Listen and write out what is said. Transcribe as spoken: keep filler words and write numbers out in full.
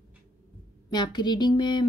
मैं आपकी रीडिंग में।